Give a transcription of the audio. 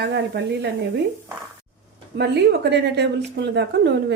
వేగాలి పల్లీలు అనేవి. మళ్ళీ ఒక 2 టేబుల్ స్పూన్ల దాకా నూనె.